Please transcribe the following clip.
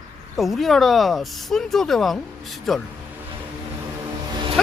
그러니까 우리나라 순조대왕 시절.